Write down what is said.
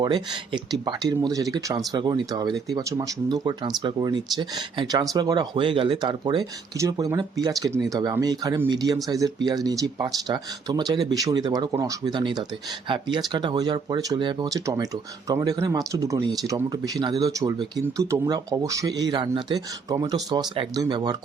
পরে একটি বাটির মধ্যে সেটিকে ট্রান্সফার করে নিতে হবে। দেখতেই পাচ্ছ মা সুন্দর করে ট্রান্সফার করে নিচ্ছে। হ্যাঁ, ট্রান্সফার করা হয়ে গেলে তারপরে কিছুটা পরিমাণে পেঁয়াজ কেটে নিতে হবে। আমি এখানে মিডিয়াম সাইজের পেঁয়াজ নিয়েছি 5টা, তোমরা চাইলে বেশিও নিতে পারো, কোনো অসুবিধা নেই তাতে। হ্যাঁ, পেঁয়াজ কাটা হয়ে যাওয়ার পরে চলে যাবে হচ্ছে টমেটো। টমেটো এখানে মাত্র দুটো নিয়েছি, টমেটো বেশি না দিলেও চলবে, কিন্তু তোমরা অবশ্যই এই রান্নাতে টমেটো সস একদমই ব্যবহার।